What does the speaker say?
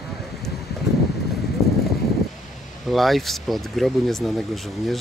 Live spod grobu nieznanego żołnierza.